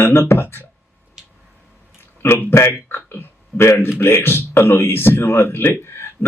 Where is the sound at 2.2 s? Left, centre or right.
Left.